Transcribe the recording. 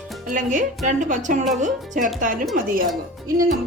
അല്ലെങ്കിൽ 2 പച്ചമുളക് ചേർത്താലും മതിയാകും. ഇനി നമുക്ക്